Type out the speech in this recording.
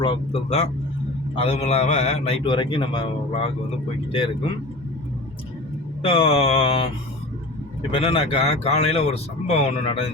Vlog தான். அதுவும் இல்லாமல் நைட்டு வரைக்கும் நம்ம vlog வந்து போய்க்கிட்டே இருக்கும். ஸோ இப்போ என்னன்னாக்கா, காலையில் ஒரு சம்பவம் ஒன்று.